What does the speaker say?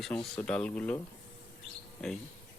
সমস্ত ডালগুলো এই।